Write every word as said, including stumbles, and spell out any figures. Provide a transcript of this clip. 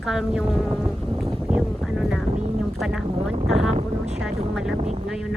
Calm yung yung ano namin, yung panahon. Kahapon masyadong malamig, ngayon.